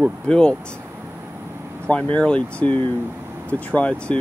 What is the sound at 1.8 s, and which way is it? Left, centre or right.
Speech, centre.